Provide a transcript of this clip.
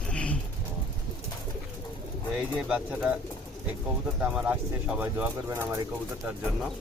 তো এই যে বাচ্চাটা, এই কবুতরটা আমার আসছে, সবাই দোয়া করবেন আমার এই কবুতরটার জন্য।